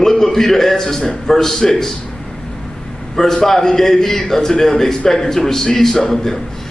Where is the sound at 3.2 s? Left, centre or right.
Centre.